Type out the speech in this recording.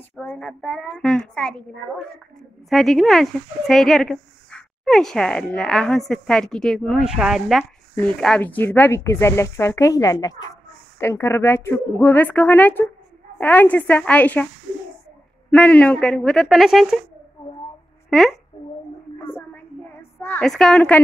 ነበረ ሳዲግ ነው። ሳዲግ ነው አልሽ። ሰይድ ያድርገው ኢንሻአላህ። አሁን ስታድጊ ደግሞ ኢንሻአላህ ኒቃብ ጅልባብ ይገዛላችኋል። ከይላላችሁ ጠንከር ብላችሁ ጎበዝ ከሆናችሁ። አንቺሳ አይሻ ማን ነው ቀሪ ውጥጥ ነሽ አንቺ እ እስካሁን?